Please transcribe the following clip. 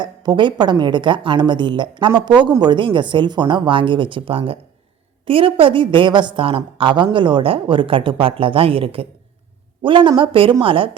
புகைப்படம் எடுக்க அனுமதி இல்லை. நம்ம போகும்பொழுது இங்கே செல்ஃபோனை வாங்கி வச்சுப்பாங்க. திருப்பதி தேவஸ்தானம் அவங்களோட ஒரு கட்டுப்பாட்டில் தான் இருக்குது. உள்ள நம்ம பெருமாளை.